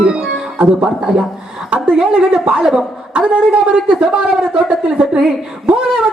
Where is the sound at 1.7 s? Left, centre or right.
Right.